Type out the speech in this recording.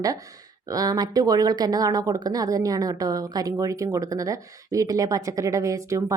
മറ്റു കോഴികൾക്ക് എന്നതാണോ കൊടുക്കുന്നത് അത് തന്നെയാണ് കേട്ടോ കരിങ്കോഴിക്കും കൊടുക്കുന്നത്. വീട്ടിലെ പച്ചക്കറിയുടെ വേസ്റ്റും.